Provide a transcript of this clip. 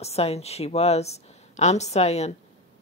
Saying she was. I'm saying.